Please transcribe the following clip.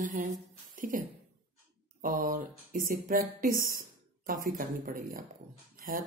है, ठीक है, और इसे प्रैक्टिस काफी करनी पड़ेगी आपको। है।